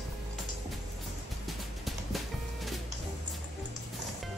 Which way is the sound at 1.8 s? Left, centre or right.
Centre.